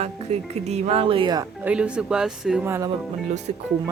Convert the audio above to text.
คือดีมากเลยอะ่ะ เอ้ยรู้สึกว่าซื้อมาแล้วแบบมันรู้สึกคุ้ม